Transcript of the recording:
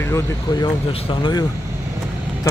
Ljudi koji ovde stanuju.